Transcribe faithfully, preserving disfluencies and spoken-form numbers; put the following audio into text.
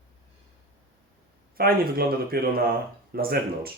Fajnie wygląda dopiero na, na zewnątrz.